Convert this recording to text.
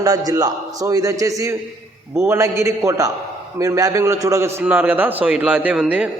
జిల్లా. సో ఇది వచ్చేసి భువనగిరి కోట. మీరు మ్యాపింగ్లో చూడగలుగుతున్నారు కదా. సో ఇట్లా అయితే ఉంది.